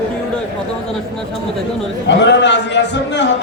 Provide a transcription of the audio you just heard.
অনরা রাজি আছন না হতা